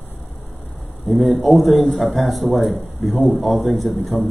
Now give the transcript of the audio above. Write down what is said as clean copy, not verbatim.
Amen. Old things are passed away. Behold, all things have become